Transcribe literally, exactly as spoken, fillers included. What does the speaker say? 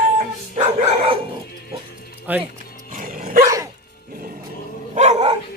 Ay.